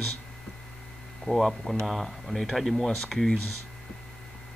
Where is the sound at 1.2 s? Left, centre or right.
Centre.